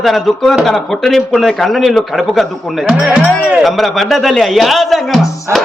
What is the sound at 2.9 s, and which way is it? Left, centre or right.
Speech, right.